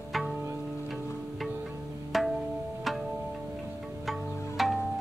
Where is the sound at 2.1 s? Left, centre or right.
Centre.